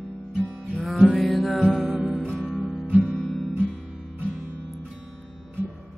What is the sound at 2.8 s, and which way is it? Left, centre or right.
Music, right.